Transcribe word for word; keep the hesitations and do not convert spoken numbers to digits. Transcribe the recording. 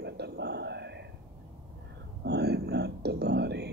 But the mind. I am not the body.